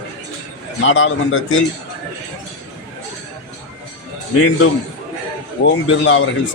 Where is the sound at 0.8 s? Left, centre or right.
Left.